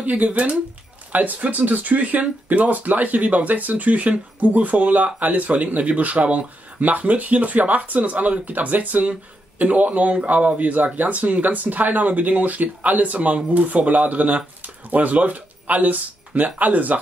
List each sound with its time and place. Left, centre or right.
0.0 s speech: right